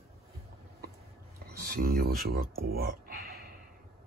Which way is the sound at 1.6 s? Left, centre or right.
Right.